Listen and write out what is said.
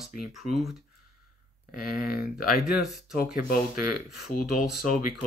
Be improved. And I didn't talk about the food also, because